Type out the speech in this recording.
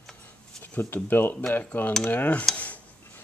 Let's put the belt back on there.